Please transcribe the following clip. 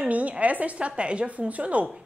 Para mim, essa estratégia funcionou.